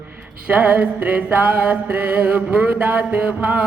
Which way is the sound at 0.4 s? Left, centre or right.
Right.